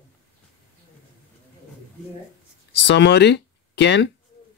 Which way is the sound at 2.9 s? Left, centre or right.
Left.